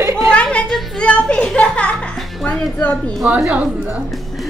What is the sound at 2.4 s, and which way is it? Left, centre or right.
Speech, centre.